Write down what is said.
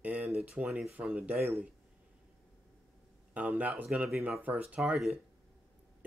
and the 20 from the daily. That was going to be my first target.